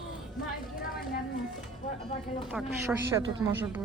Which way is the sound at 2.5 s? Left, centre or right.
Centre.